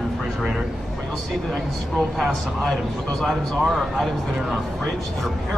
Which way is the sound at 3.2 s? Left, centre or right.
Centre.